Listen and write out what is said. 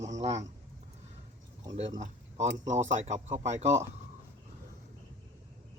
ข้างล่าง ของเดิมนะ ตอนเราใส่กลับเข้าไปก็